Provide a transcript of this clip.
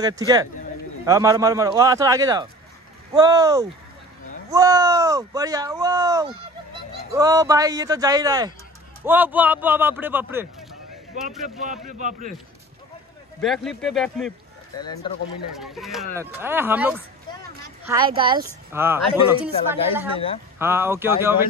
ठीक है, हाँ मारो मारो मारो, वाह थोड़ा आगे जाओ। वो बढ़िया, वो ओ भाई ये तो जा ही रहा है। ओ बाप बाप बाप रे बाप रे बाप रे बाप रे बाप रे, बैक फ्लिप पे बैक फ्लिप। टैलेंटर कमी नहीं। हम लोग। Hi girls. हाँ बोलो। हाँ ओके ओके।